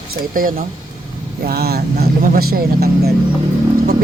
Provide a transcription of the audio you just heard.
So ito yun, no? Yan, lumabas siya eh, natanggal. So, pag